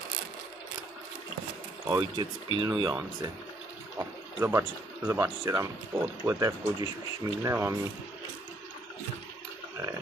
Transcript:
Ojciec pilnujący. O, zobaczcie, tam pod płetewką gdzieś śmignęła mi.